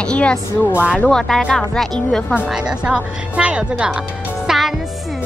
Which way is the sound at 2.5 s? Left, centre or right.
Centre.